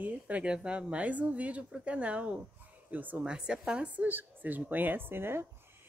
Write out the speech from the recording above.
Para gravar mais um vídeo para o canal. Eu sou Márcia Passos, vocês me conhecem, né?